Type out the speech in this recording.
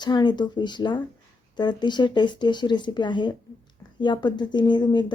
छान येतो फिशला. तर अतिशय टेस्टी अशी रेसिपी आहे. या पद्धतीने तुम्ही एकदा.